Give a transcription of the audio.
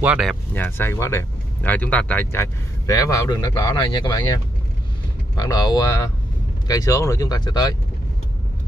Quá đẹp, nhà xây quá đẹp. Rồi chúng ta chạy rẽ vào đường đất đỏ này nha các bạn nha. Khoảng độ cây số nữa chúng ta sẽ tới.